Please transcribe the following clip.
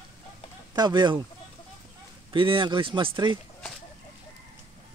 Tabi ako. Pili ang Christmas tree.